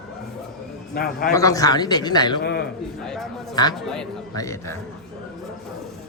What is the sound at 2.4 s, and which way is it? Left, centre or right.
Speech, left.